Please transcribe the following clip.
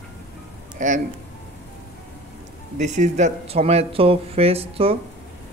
And this is the tomato pesto.